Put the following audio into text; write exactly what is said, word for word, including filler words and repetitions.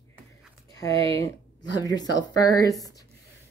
Okay, love yourself first.